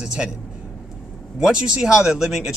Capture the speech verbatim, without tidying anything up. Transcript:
a tenant. Once you see how they're living, it's